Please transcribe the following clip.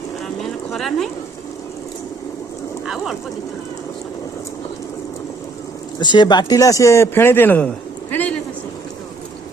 Main ଖରା ନାହିଁ, ଆଉ ଅଳ୍ପ ଦିଥର। ସିଏ ବାଟିଲା, ସିଏ ଫେଣେଇ ଦେଇନଥାନ୍ତା? ଫେଣେଇଲେ ତ ସେ।